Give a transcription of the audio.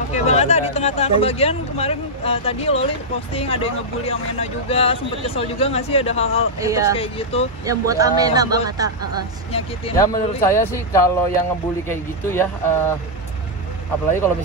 Oke, Bang Atta, di tengah-tengah kebahagiaan kemarin tadi Loli posting ada yang ngebully Ameena juga, sempet kesel juga nggak sih ada hal-hal haters kayak gitu? Yang buat Ameena, Bang Atta. Nyakitin. Ya menurut saya sih kalau yang ngebully kayak gitu ya, apalagi kalau